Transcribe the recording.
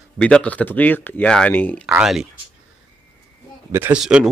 بيدقق تدقيق يعني عالي، بتحس انه.